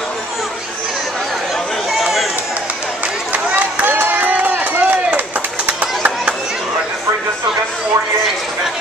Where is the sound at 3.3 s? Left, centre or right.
Right.